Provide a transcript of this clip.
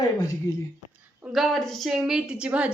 काय भाजी केली? गवारीची शेंग, मेथीची भाजी.